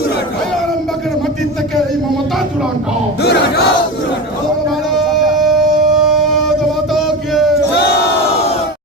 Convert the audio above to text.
এই আরামবাগের মাটি থেকে এই মমতা দূর হটাও। ভারত মাতা কি।